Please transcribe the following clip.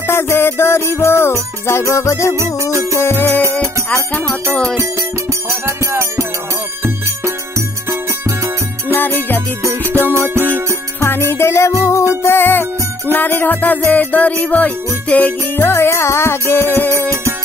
Hotá ze dóribo, zaibo goi de bute. Arkán hotá hoi. Nari zati ductomoti, faní dile mute, narir hotá ze dóribo, uite giyói age.